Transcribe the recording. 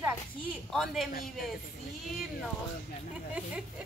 Aquí, donde mi vecino.